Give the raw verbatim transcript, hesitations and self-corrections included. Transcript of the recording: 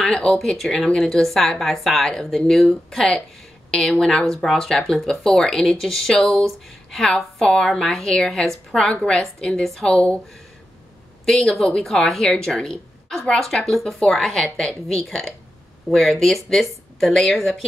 Find an old picture and I'm gonna do a side by side of the new cut and when I was bra strap length before, and it just shows how far my hair has progressed in this whole thing of what we call a hair journey. I was bra strap length before, I had that V cut where this, this, the layers up here.